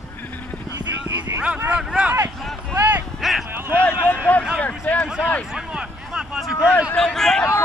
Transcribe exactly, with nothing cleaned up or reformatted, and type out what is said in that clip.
Easy, easy. Round, round, round. Yeah. Good, good punt here. Stay on tight. One more. Come on, Ponzi. Good, stay tight.